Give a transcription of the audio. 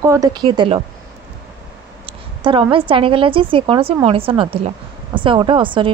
ଦେଖେଇଦେଲ। ତ ରମେଶ ଜାଣିଗଲା ଯେ ସେ କୌଣସି ମଣିଷ ନଥିଲା, ସେ ଗୋଟେ ଅଶରୀରୀ।